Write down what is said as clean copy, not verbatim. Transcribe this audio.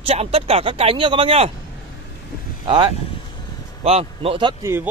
Chạm tất cả các cánh nha các bác nhá. Đấy. Vâng, nội thất thì vô.